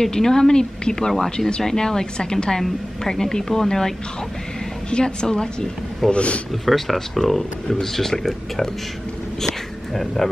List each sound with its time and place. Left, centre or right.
0.0 s a woman's voice: centre
4.9 s a woman's voice: left
6.6 s a woman's voice: centre
9.9 s speech: centre